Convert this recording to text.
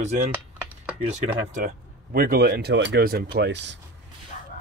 Goes in, you're just gonna have to wiggle it until it goes in place.